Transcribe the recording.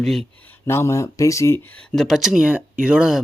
நாம் பேசி இந்த பிரச்சனையை இதோட.